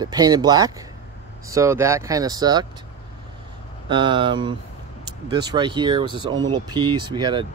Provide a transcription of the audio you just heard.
It painted black, so that kind of sucked. This right here was its own little piece. We had to